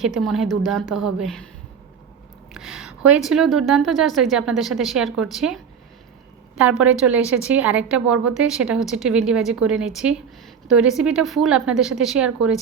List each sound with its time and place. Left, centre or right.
0.0 s a woman's voice: centre
2.5 s a woman's voice: centre
6.6 s a woman's voice: centre